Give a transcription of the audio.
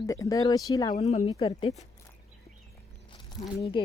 दरवर्षी लावण मम्मी करतेच. आणि.